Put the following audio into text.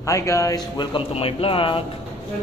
Hi guys! Welcome to my vlog.